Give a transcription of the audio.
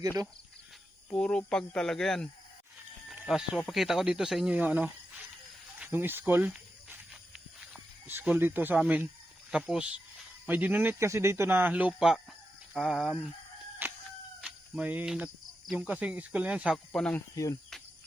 Oh. Puro pag talaga yan. Tapos papakita ko dito sa inyo yung ano, yung school. School dito sa amin. Tapos may dinunit kasi dito na lupa. Yung kasing school na yan, sakop pa ng yun.